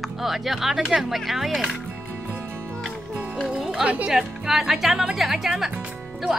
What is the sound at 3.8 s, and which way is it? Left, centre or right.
Speech, centre.